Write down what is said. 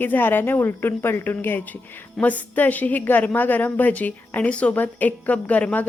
की झाऱ्याने उलटून पलटून घ्यायची. मस्त अशी ही गरमागरम भजी आणि सोबत एक कप गरमा.